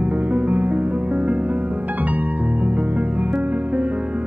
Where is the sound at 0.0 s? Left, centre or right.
Right.